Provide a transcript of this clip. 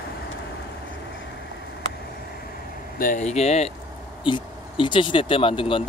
네, 이게 일제시대 때 만든 건데.